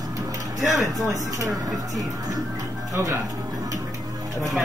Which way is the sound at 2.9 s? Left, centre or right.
Right.